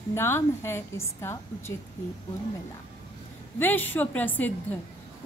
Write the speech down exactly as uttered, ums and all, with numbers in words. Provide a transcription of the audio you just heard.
नाम है इसका उचित ही उर्मिला। विश्व प्रसिद्ध।